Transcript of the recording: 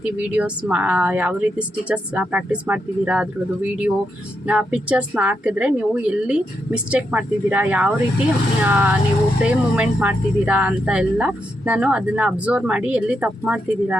Videos ಯಾವ ರೀತಿ stitches practice ಮಾಡ್ತಿದ್ದೀರಾ, ಅದ್ರದ್ದು ವೀಡಿಯೋ ಪಿಕ್ಚರ್ಸ್ನ ಹಾಕಿದ್ರೆ ನೀವು ಎಲ್ಲಿ ಮಿಸ್ಟೇಕ್ ಮಾಡ್ತಿದ್ದೀರಾ, ಯಾವ ರೀತಿ ನೀವು ಫ್ರೇಮ್ ಮೂಮೆಂಟ್ ಮಾಡ್ತಿದ್ದೀರಾ ಅಂತ ಎಲ್ಲ ನಾನು ಅದನ್ನು ಅಬ್ಸರ್ವ್ ಮಾಡಿ ಎಲ್ಲಿ ತಪ್ಪು ಮಾಡ್ತಿದ್ದೀರಾ.